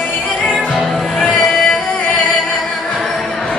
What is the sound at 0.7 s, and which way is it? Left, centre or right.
Music, centre.